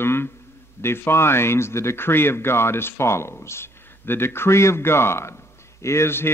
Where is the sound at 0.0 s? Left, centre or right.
Left.